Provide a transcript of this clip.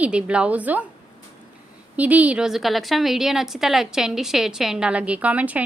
ఇది బ్లౌజు. ఇది ఈరోజు కలెక్షన్. వీడియో నచ్చితే లైక్ చేయండి, షేర్ చేయండి, అలాగే కామెంట్ చేయండి.